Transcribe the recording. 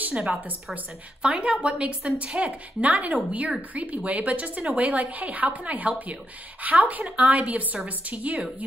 About this person. Find out what makes them tick, not in a weird, creepy way, but just in a way like, hey, how can I help you? How can I be of service to you? You